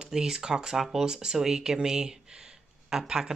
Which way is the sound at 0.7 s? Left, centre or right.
Centre.